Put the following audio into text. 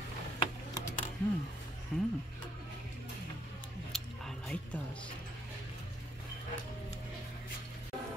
I like those.